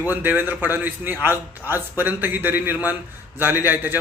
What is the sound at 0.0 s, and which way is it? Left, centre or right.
A man's voice, right.